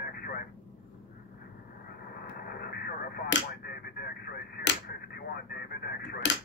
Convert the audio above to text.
X-ray. Sugar 51 David X-ray, Sierra 51 David X-ray.